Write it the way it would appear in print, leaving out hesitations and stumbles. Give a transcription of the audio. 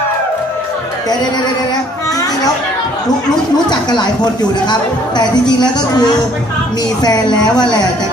เดี๋ยวจริงๆแล้ว รู้จักกันหลายคนอยู่นะครับ แต่จริงๆแล้วก็คือมีแฟนแล้วว่าแหละแต่